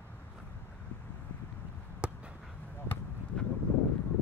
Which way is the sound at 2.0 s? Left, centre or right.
Centre.